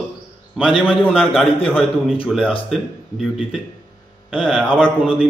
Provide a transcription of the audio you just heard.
মাঝে মাঝে ওনার গাড়িতে হয়তো উনি চলে আসতেন ডিউটিতে। হ্যাঁ, আবার কোনোদিন।